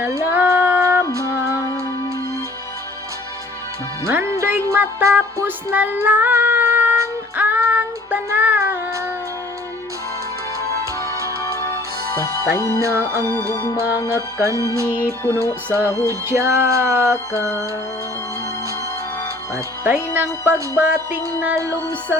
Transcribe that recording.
Lamang. Mangandoy matapos na lang ang tanan. Patay na ang gugma nga kanhi puno sa hudyakan. Patay ng pagbating na lumsa.